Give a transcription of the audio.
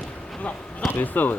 왜 싸워요?